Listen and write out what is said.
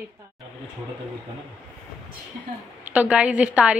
छोटा तरबूज था ना। तो गाइस इफ्तारी।